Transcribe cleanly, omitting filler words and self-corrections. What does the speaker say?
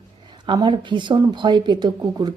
আমার ভীষণ ভয় পেত কুকুর।